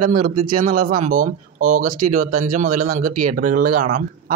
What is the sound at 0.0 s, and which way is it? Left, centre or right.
Speech, right.